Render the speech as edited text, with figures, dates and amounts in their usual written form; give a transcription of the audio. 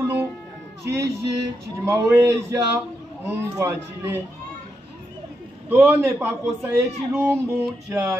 Tshiji tshidi Maweja munkuatshile, too ne pakosaye tshilumbu tshianyi.